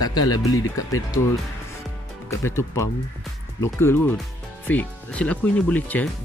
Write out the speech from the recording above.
Takkanlah beli dekat petrol pump local kot, fake. Tak silap aku ini boleh check.